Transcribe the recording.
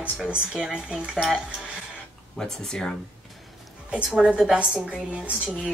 For the skin, I think that... What's the serum? It's one of the best ingredients to use.